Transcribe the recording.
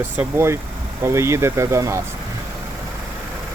З собою, коли їдете до нас.